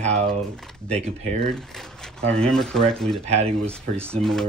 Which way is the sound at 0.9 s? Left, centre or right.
Right.